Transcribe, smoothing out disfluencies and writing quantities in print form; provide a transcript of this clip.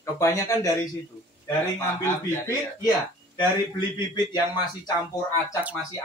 Kebanyakan dari situ. Dari ngambil bibit, ya, dari beli bibit yang masih campur acak, masih.